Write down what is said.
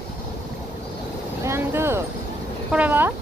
And これは？